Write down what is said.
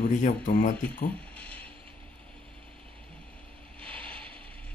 Brillo automático.